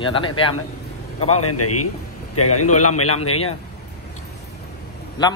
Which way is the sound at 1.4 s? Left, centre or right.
Left.